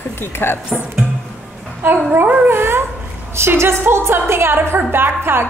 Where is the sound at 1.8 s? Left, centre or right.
Right.